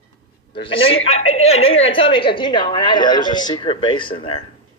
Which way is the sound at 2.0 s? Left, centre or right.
Left.